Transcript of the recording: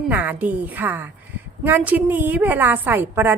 หนาดีค่ะ งานชิ้นนี้เวลาใส่ประ